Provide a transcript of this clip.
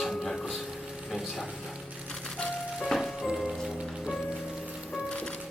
참여할 것을 맹세합니다.